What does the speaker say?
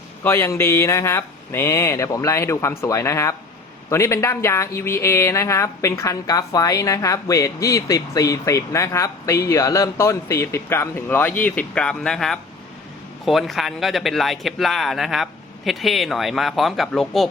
ก็ยังดีนะครับนี่เดี๋ยวผมไล่ให้ดูความสวยนะครับ ตัวนี้เป็นด้ามยาง EVA นะครับ เป็นคันกราไฟต์นะครับ weight 20 40 นะครับ ตีเหยื่อเริ่มต้น 40 กรัมถึง 120 กรัมนะครับ โคนคันก็จะเป็นลาย Kevlar นะครับ เท่ๆหน่อยมาพร้อมกับโลโก้